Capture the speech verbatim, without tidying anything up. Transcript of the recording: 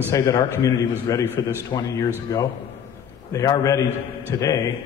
Say that our community was ready for this twenty years ago. They are ready today.